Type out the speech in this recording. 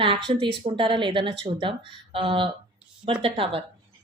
Action తీసుకుంటారా లేదన్న చూద్దాం. But the tower.